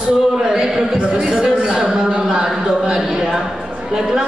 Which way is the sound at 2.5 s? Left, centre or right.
Centre.